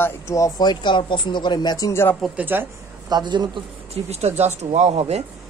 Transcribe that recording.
একটু off white colour পছন্দ করে, ম্যাচিং যারা পরতে চায় তাদের জন্য তো থ্রি পিসটা জাস্ট ওয়াও হবে।